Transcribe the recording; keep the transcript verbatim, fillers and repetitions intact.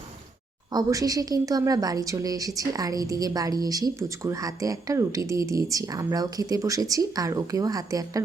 অবশেষে কিন্তু আমরা বাড়ি চলে এসেছি। আর এইদিকে বাড়ি এসেই পুচকুর হাতে একটা রুটি দিয়ে দিয়েছি, আমরাও খেতে বসেছি আর ওকেও হাতে একটা।